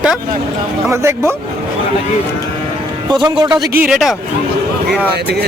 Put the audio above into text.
আমরা দেখবো। প্রথম গরুটা হচ্ছে গির, এটা।